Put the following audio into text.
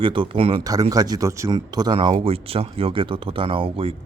여기도 보면 다른 가지도 지금 돋아 나오고 있죠. 여기도 돋아 나오고 있고.